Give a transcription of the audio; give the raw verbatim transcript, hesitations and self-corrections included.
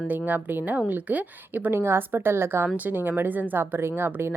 வந்தீங்க அப்படின்னா உங்களுக்கு இப்போ நீங்கள் ஹாஸ்பிட்டலில் காமிச்சு நீங்கள் மெடிசன் சாப்பிட்றீங்க அப்படின்னா.